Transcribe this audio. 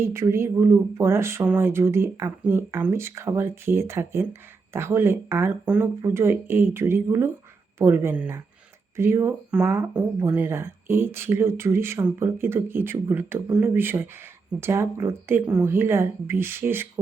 এই চুড়িগুলো পরার সময় যদি আপনি আমিষ খাবার খেয়ে থাকেন, তাহলে আর কোনো পুজোয় এই চুড়িগুলো পরবেন না। প্রিয় মা ও বোনেরা, এই ছিল চুড়ি সম্পর্কিত কিছু গুরুত্বপূর্ণ বিষয় যা প্রত্যেক মহিলার বিশেষ।